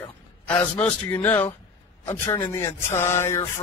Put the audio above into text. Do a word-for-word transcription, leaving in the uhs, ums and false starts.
As most of you know, I'm turning the entire front.